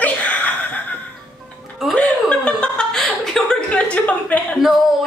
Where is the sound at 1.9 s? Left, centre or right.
Centre.